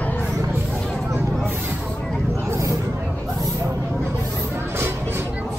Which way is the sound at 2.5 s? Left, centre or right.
Right.